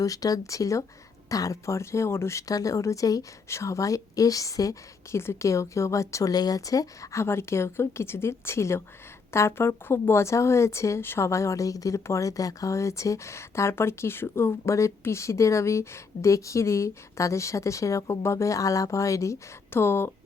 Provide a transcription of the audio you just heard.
অনুষ্ঠান ছিল। তারপরে অনুষ্ঠান অনুযায়ী সবাই এসছে, কিন্তু কেউ কেউ বা চলে গেছে, আবার কেউ কেউ কিছুদিন ছিল। তারপর খুব মজা হয়েছে, সবাই অনেক দিন পরে দেখা হয়েছে। তারপর কিছু মানে পিসিদের আমি দেখিনি, তাদের সাথে সেরকমভাবে আলাপ হয়নি। তো।